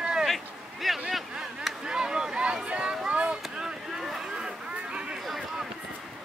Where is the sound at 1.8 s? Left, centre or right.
Centre.